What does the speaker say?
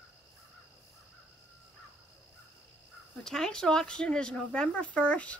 The tank's auction is November 1st.